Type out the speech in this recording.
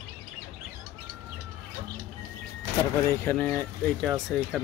তারপরে এখানে এইটা আছে, এখানে।